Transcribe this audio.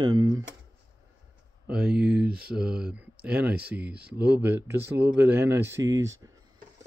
I use anti-seize, a little bit, just a little bit of anti-seize.